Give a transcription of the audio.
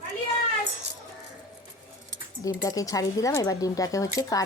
ডিমটাকে ছাড়িয়ে দিলাম। এবার ডিমটাকে হচ্ছে।